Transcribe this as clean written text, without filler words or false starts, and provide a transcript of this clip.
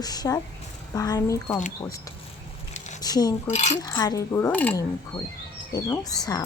সার, vermi compost, শিংকুচি, হাড়ের গুঁড়ো, নিমখোল এবং সাপ।